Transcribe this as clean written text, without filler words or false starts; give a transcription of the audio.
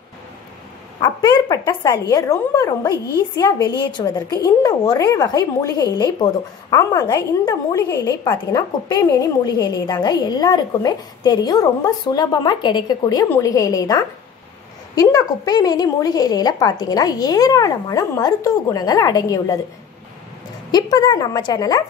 அப்பேற்பட்ட சளியை ரொம்ப ரொம்ப ஈஸியாக வெளியேற்றுவதற்கு இந்த ஒரே வகை மூலிகை இலை போதும். ஆமாங்க, இந்த மூலிகை இலை பார்த்தீங்கன்னா குப்பைமேனி மூலிகை இலை தாங்க. எல்லாருக்குமே தெரியும், ரொம்ப சுலபமாக கிடைக்கக்கூடிய மூலிகை இலை தான். இந்த குப்பைமேனி மூலிகை இலையில பார்த்தீங்கன்னா ஏராளமான மருத்துவ குணங்கள் அடங்கியுள்ளது. இப்போதான் நம்ம சேனலை